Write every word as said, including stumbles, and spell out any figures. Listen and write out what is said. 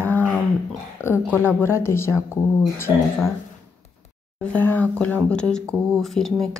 A colaborat deja cu cineva. Avea colaborări cu firme.